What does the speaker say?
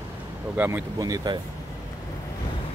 Lugar muito bonito aí.